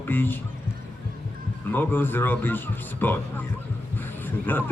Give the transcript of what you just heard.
Mogą zrobić w spodnie.